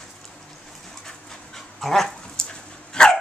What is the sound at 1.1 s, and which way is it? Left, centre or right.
Dog, centre.